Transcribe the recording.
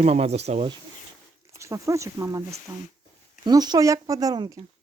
Mama dostałaś? Шлафрочок мама достала. Ну що, як подарунки?